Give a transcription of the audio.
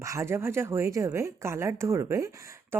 ভাজা ভাজা হয়ে যাবে, কালার ধরবে।